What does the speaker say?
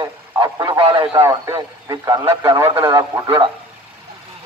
అప్పుల పాలవుతా ఉంటే నీ కళ్ళకు కనబడతలేదా గుడ్డోడా?